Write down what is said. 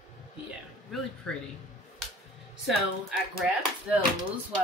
Yeah, really pretty. So I grabbed those while